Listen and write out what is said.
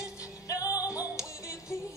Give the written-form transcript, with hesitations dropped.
No more will it be.